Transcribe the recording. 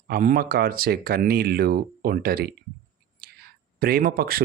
అమ్మ కార్చే కన్నీళ్ళు ఒంటరి. ప్రేమ పక్షులు.